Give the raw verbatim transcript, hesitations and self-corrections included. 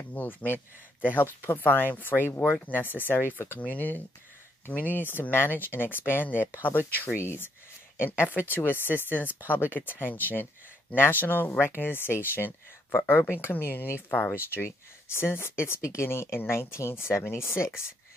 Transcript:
Movement that helps provide framework necessary for community, communities to manage and expand their public trees. In effort to assist public attention, national recognition for urban community forestry since its beginning in nineteen seventy-six.